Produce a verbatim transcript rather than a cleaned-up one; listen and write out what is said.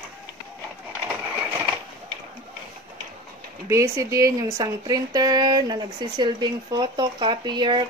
Busy din yung isang printer na nagsisilbing photocopier.